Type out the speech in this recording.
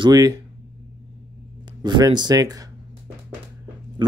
Jwe 25.